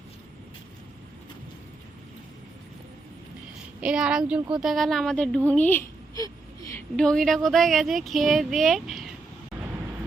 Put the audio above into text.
এর আর একজন কোথায় গেল? আমাদের ঢুঙিটা কোথায় গেছে খেয়ে দিয়ে?